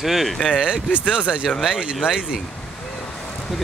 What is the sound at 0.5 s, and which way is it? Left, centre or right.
Speech, right.